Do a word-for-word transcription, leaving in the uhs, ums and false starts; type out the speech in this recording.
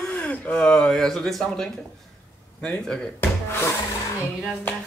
Oh, ja, zullen we dit samen drinken? Nee, niet? Oké. Uh, nee, dat.